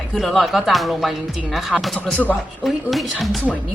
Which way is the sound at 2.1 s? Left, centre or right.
Left.